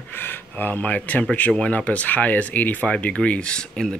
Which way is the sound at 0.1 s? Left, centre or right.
Left.